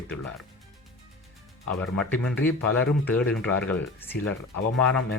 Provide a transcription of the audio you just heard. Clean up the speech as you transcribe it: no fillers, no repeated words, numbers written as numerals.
அவர் மட்டுமின்றி பலரும் தேடுகின்றார்கள். சிலர் அவமானம்.